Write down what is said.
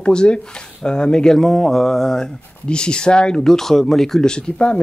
Proposé, mais également DC-SIGN ou d'autres molécules de ce type-là.